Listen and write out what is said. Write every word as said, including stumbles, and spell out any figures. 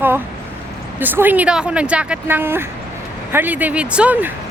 Ko. Diyos ko, hingi daw ako ng jacket ng Harley Davidson.